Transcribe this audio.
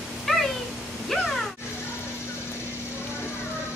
Three, yeah!